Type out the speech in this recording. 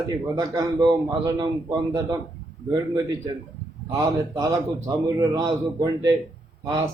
ఉదకంలో మరణం పొందడం దుర్మృతి చెంద. ఆమె తలకు చమురు రాసుకుంటే ఆ.